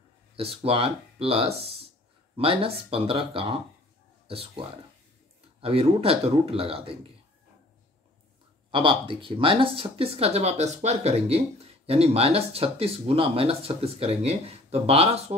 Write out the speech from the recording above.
Square plus -15 का square. अभी root है तो रूट लगा देंगे। अब आप देखिए -36 का जब आप स्क्वायर करेंगे यानी -36 गुना -36 करेंगे तो 1200।